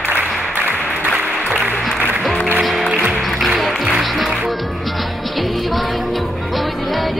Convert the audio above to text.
Boldog születésnapot kívánjuk, hogy legyen.